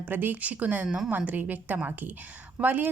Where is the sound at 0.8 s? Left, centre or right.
Centre.